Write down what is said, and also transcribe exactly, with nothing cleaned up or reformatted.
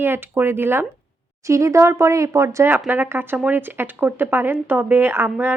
Add করে দিলাম। চিনি দেওয়ার পরে এই পর্যায়ে আপনারা কাঁচামরিচ অ্যাড করতে পারেন, তবে আমার।